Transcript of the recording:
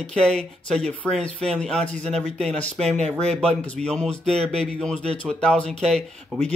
K. Tell your friends, family, aunties, and everything. I spam that red button because we almost there, baby. We almost there to 1,000K. But we